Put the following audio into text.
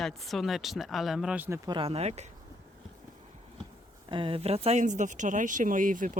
Słoneczny, ale mroźny poranek. Wracając do wczorajszej mojej wypowiedzi.